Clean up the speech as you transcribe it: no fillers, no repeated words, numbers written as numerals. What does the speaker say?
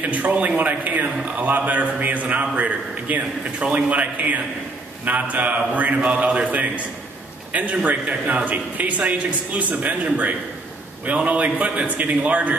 Controlling what I can, a lot better for me as an operator. Again, controlling what I can, not worrying about other things. Engine brake technology, Case IH exclusive engine brake. We all know the equipment's getting larger.